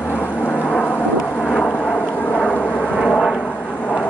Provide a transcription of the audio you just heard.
(no speech)